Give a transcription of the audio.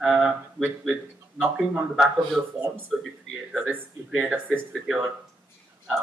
With knocking on the back of your phone. So you create a fist with your